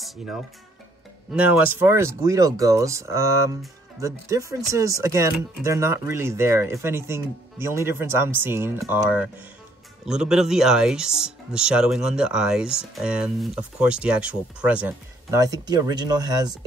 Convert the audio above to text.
You know? Now, as far as Guido goes, the differences, again, they're not really there. If anything, the only difference I'm seeing are a little bit of the eyes, the shadowing on the eyes, and of course the actual present. Now, I think the original has